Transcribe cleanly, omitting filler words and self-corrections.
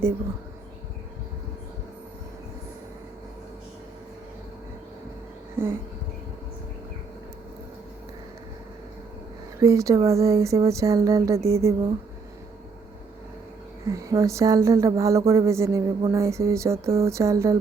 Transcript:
দেব। হ্যাঁ, পেঁয়াজটা ভাজা হয়ে গেছে, এবার চাল ডালটা দিয়ে দেবো। এবার চাল ডালটা ভালো করে ভেজে নেবে। বোনা হিসেবে যত চাল ডাল।